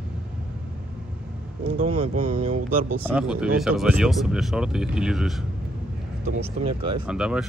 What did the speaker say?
Ну, давно, я помню, у него удар был сильный. А нахуй ты весь разоделся, блядь, шорты и лежишь? Потому что у меня кайф. А давай.